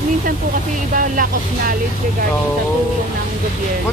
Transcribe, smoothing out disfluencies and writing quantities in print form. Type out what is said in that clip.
Minsan po kasi iba lack of knowledge regarding sa tulong ng gobyerno.